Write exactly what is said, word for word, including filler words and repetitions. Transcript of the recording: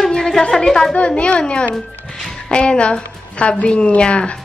Yung nagsasalita doon. Yun, yun. Ayan o. Sabi niya.